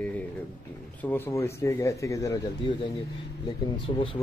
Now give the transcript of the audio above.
सुबह सुबह इसलिए गए थे कि ज़रा जल्दी हो जाएंगे, लेकिन सुबह सुबह।